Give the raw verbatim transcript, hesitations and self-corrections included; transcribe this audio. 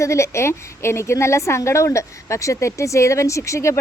ഏ എനിക്ക് നല്ല സങ്കടമുണ്ട്. പക്ഷെ തെറ്റ് ചെയ്തവൻ ശിക്ഷിക്കപ്പെടണം.